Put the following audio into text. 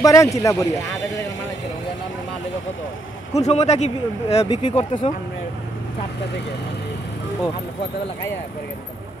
একবারে আনছিলা বড়িয়া? কোন সময়টা কি বিক্রি করতেছো? 7টা থেকে, মানে। ও।